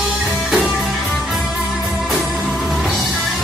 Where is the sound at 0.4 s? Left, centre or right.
Centre.